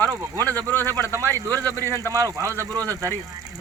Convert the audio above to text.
મારો ભગવાન જબરો છે, પણ તમારી દોર જબરી છે ને તમારો ભાવ જબરો છે તરી.